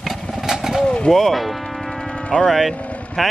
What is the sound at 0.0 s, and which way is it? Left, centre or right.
Vehicle, centre.